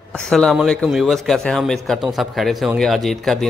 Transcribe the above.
अस्सलाम वालेकुम व्यूअर्स, कैसे हैं? उम्मीद करता हूँ सब खैरियत से होंगे। आज ईद का दिन।